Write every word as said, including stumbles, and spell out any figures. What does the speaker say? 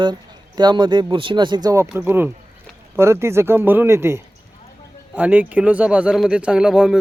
त्यामध्ये बुरशीनाशकचा वापर करून परत ती जखम भरून येते आणि किलोचा बाजारामध्ये चांगला भाव मिळतो.